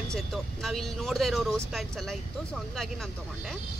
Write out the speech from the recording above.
ಇತ್ತು, ನಾವು ಇಲ್ಲಿ ನೋಡದೇ ಇರೋ ರೋಸ್ ಪ್ಲಾಂಟ್ಸ್ ಎಲ್ಲ ಇತ್ತು. ಸೊ ಹಂಗಾಗಿ ನಾನು ತೊಗೊಂಡೆ.